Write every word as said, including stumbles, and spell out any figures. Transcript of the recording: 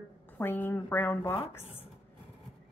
Plain brown box.